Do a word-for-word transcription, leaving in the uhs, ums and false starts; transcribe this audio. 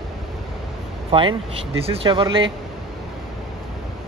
Fine, this is Chevrolet.